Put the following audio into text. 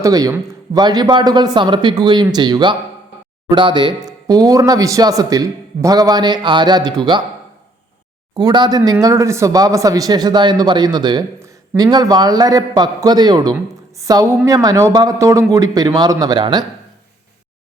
നടത്തുകയും വഴിപാടുകൾ സമർപ്പിക്കുകയും ചെയ്യുക. കൂടാതെ പൂർണ്ണ വിശ്വാസത്തിൽ ഭഗവാനെ ആരാധിക്കുക. കൂടാതെ നിങ്ങളുടെ ഒരു സ്വഭാവ സവിശേഷത എന്ന് പറയുന്നത് നിങ്ങൾ വളരെ പക്വതയോടും സൗമ്യ മനോഭാവത്തോടും കൂടി പെരുമാറുന്നവരാണ്.